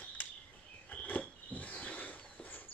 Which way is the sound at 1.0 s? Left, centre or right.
Left.